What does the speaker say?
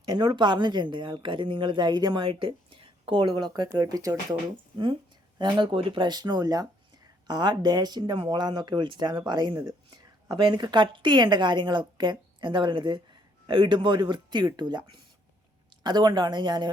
എന്നോട് പറഞ്ഞിട്ടുണ്ട് ആൾക്കാർ, നിങ്ങൾ ധൈര്യമായിട്ട് കോളുകളൊക്കെ കേൾപ്പിച്ചു കൊടുത്തോളൂ, ഞങ്ങൾക്കൊരു പ്രശ്നവുമില്ല, ആ ഡാഷിന്റെ മോളാന്നൊക്കെ വിളിച്ചിട്ടാണ് പറയുന്നത്. അപ്പോൾ എനിക്ക് കട്ട് ചെയ്യേണ്ട കാര്യങ്ങളൊക്കെ എന്താ പറയുന്നത്, ഇടുമ്പോൾ ഒരു വൃത്തി കിട്ടൂല. അതുകൊണ്ടാണ് ഞാൻ.